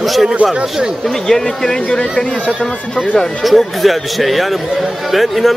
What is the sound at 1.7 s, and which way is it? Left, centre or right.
Speech, left.